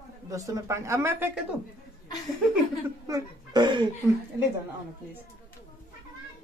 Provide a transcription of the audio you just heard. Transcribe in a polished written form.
दोस्तों मैं पानी अब मैं फेंक के दूं। ले जाना, आना प्लीज।